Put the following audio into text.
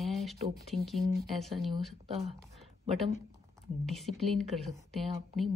Stop thinking ऐसा नहीं हो सकता, बट हम डिसिप्लिन कर सकते हैं अपनी।